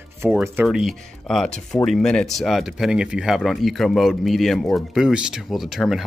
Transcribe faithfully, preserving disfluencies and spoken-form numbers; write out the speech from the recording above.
for thirty uh, to forty minutes, uh, depending if you have it on eco mode, medium, or boost, will determine how